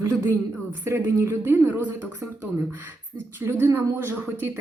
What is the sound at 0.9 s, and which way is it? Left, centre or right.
Speech, right.